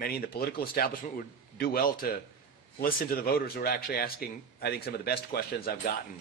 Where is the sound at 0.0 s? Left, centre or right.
Left.